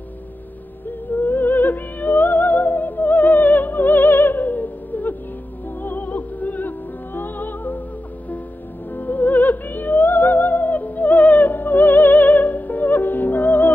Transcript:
Le bien-aimé ne chante pas, le bien-aimé ne chante.